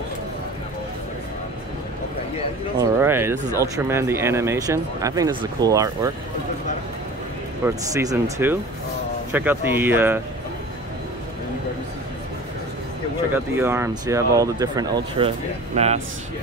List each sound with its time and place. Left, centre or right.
2.8 s speech: centre
7.6 s speech: centre
13.3 s speech: centre